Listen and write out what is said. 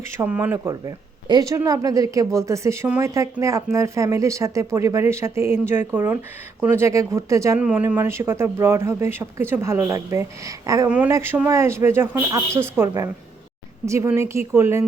সম্মানও করবে। এর জন্য আপনাদেরকে বলতেছি, সময় থাকলে আপনার ফ্যামিলির সাথে, পরিবারের সাথে এনজয় করুন, কোনো জায়গায় ঘুরতে যান, মনে মানসিকতা ব্রড হবে, সব কিছু ভালো লাগবে। এমন এক সময় আসবে যখন আফসোস করবেন জীবনে কি করলেন।